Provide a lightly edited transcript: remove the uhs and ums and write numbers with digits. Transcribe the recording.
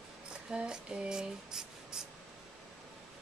Cut a